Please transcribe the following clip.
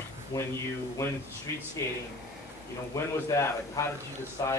When you went into street skating, you know, when was that? Like, how did you decide?